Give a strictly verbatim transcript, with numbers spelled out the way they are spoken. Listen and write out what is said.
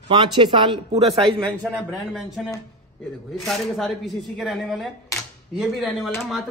पाँच छह साल, पूरा साइज मेंशन है, ब्रांड मेंशन है। ये देखो, ये सारे के सारे पीस इसी के रहने वाले हैं। ये भी रहने वाला है मात्र।